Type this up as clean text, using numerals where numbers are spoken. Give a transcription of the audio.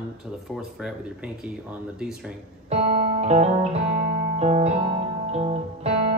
To the fourth fret with your pinky on the D string.